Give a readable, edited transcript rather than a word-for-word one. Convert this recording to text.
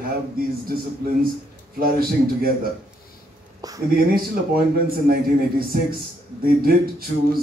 Have these disciplines flourishing together. In the initial appointments in 1986, they did choose